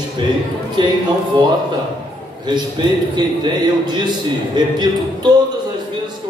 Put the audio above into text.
Respeito quem não vota, respeito quem tem. Eu disse, repito todas as vezes que eu